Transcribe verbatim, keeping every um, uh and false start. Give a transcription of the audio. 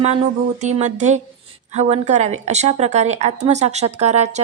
आत्मानुभूतीमध्ये हवन करावे. अशा प्रकारे आत्मसाक्षात्काराच्या.